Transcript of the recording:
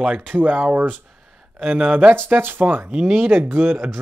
Like 2 hours, and that's fun. You need a good